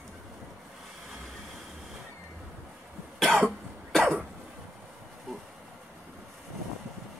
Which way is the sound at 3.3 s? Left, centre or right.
Centre.